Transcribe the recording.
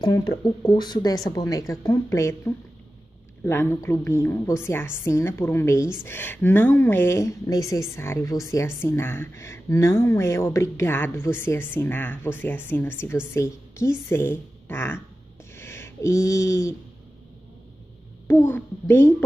Compra o curso dessa boneca completo lá no clubinho, você assina por um mês. Não é necessário você assinar, não é obrigado você assinar, você assina se você quiser, tá? E por bem